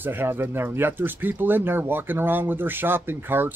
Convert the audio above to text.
They have in there. And yet there's people in there walking around with their shopping carts.